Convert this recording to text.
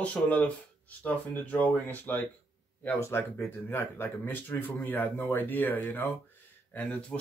Also a lot of stuff in the drawing is like, yeah, it was like a bit like a mystery for me. I had no idea, you know, and it was.